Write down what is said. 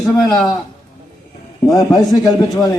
పరిస్థితి కల్పించమని.